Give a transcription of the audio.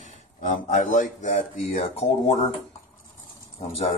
I like that the cold water comes out.